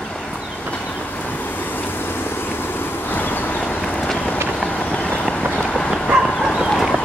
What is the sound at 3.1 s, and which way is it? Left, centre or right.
Vehicle, left.